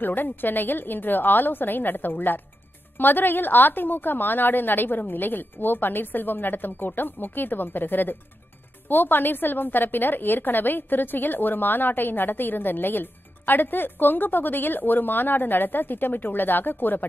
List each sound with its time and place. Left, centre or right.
0.0 s a woman's voice: left